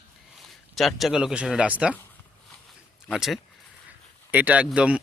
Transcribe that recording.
চার চাকা লোকেশনের রাস্তা আছে। এটা একদম।